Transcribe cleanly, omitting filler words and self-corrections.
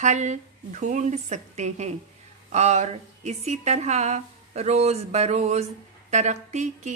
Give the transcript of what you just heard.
हल ढूंढ सकते हैं और इसी तरह रोज़ बरोज़ तरक्की की।